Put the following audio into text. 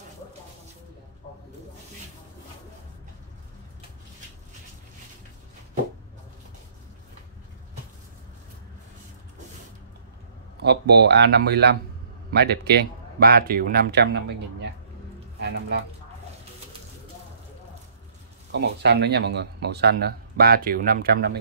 Oppo A55 máy đẹp keng, 3.550.000 nha. A55 có màu xanh nữa nha mọi người, màu xanh nữa, 3.550.000.